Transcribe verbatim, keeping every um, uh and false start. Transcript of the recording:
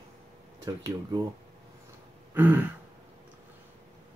Tokyo Ghoul.